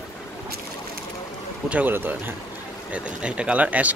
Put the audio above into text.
উঁচা করে ধরেন, হ্যাঁ এই দেখেন একটা কালার অ্যাশ।